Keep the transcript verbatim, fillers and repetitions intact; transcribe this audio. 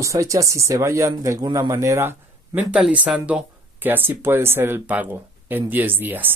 Fechas y se vayan de alguna manera mentalizando que así puede ser el pago en diez días.